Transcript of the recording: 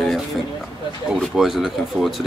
I think all the boys are looking forward to